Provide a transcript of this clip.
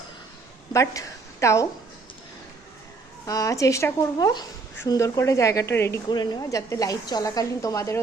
But তাও চেষ্টা করব সুন্দর করে জায়গাটা রেডি করে নেওয়া, যাতে লাইভ চলাকালীন তোমাদেরও।